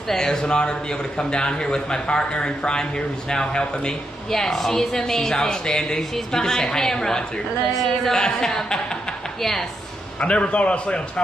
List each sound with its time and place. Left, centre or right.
0.1 s a woman's voice: centre
7.6 s speech: centre
8.1 s a woman's voice: centre
10.2 s a man's voice: left